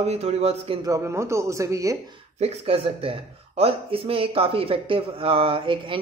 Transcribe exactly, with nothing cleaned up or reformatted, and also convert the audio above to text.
भी थोड़ी बहुत स्किन प्रॉब्लम हो तो उसे भी ये फिक्स कर सकते हैं। और इसमें एक काफ़ी इफेक्टिव एक।